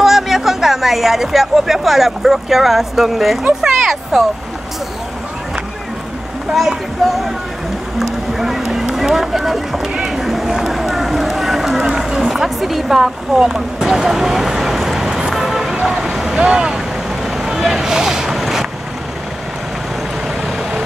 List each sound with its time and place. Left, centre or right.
0.0 s speech: centre
3.6 s a sound: centre
7.1 s speech: centre
8.0 s a sound: centre
15.8 s vehicle: centre
16.3 s speech: centre
17.4 s boat: centre